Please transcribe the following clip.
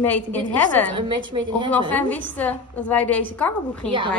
Made in heaven. Een match made in heaven. Of we fan wisten dat wij deze cargobroek gingen krijgen.